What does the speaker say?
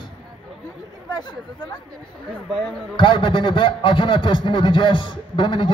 Dünkü gibi başlıyoruz o zaman. Kaybedeni de Acun'a teslim edeceğiz. Dominik.